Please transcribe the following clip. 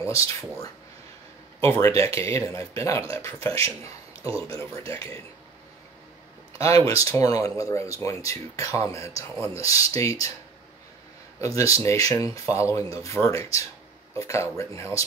For over a decade, and I've been out of that profession a little bit over a decade. I was torn on whether I was going to comment on the state of this nation following the verdict of Kyle Rittenhouse.